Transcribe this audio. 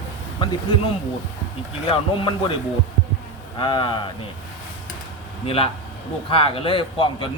มันสิคือนมบูด จริงๆแล้วนมมันบ่ได้บูด นี่ละลูกค้าก็เลยฟ้องจน